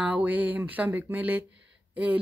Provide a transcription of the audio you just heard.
Nawe mhlambe kumele.